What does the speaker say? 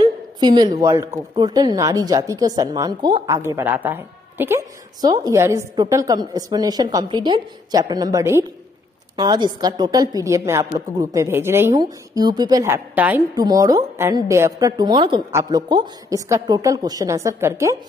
Female world को, total नारी जाति के सम्मान को आगे बढ़ाता है। ठीक है, so here is total explanation completed chapter number 8। आज इसका टोटल पीडीएफ मैं आप लोग को ग्रुप में भेज रही हूँ। You people have time tomorrow and day after tomorrow, तो आप लोग को इसका total question answer करके।